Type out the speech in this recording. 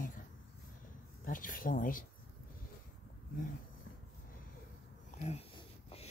Bloody flies.